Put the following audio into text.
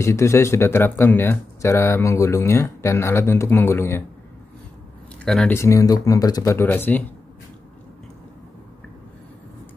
Di situ saya sudah terapkan ya cara menggulungnya dan alat untuk menggulungnya. Karena di sini untuk mempercepat durasi.